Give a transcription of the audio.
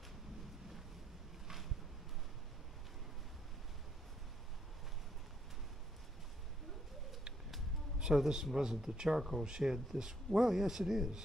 So this wasn't the charcoal shed. This, well, yes it is.